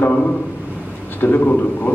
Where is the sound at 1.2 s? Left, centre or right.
Left.